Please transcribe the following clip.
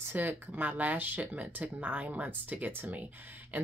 My last shipment took 9 months to get to me. And